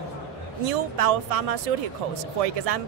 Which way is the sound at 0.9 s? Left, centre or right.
Right.